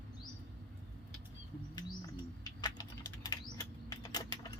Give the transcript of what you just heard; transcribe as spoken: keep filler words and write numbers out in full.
อืม